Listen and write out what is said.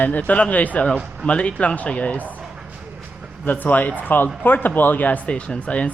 And ito lang guys, ano, maliit lang siya guys. That's why it's called portable gas stations. Ayan.